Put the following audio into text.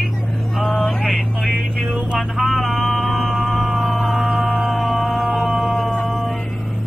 Okay, 3, 2, 1, hello.